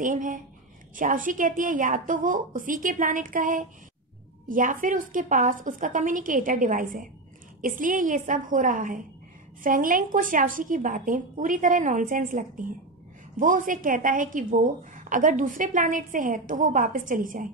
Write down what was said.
Same है। शाओशी कहती है या तो वो उसी के प्लानिट का है या फिर उसके पास उसका कम्युनिकेटर डिवाइस है, इसलिए ये सब हो रहा है। फेंगलैंग को शाओशी की बातें पूरी तरह नॉनसेंस लगती हैं। वो उसे कहता है कि वो अगर दूसरे प्लानिट से है तो वो वापस चली जाए।